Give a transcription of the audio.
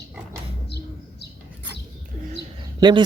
เล่มที่